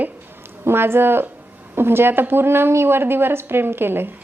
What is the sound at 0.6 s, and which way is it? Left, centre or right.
A woman's voice, right.